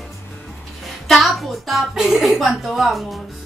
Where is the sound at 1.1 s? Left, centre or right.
Centre.